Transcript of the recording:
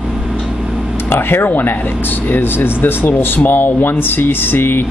Heroin addicts is this little small 1cc.